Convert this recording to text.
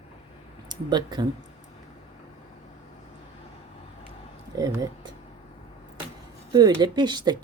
Bakın. Evet. Böyle 5 dakika.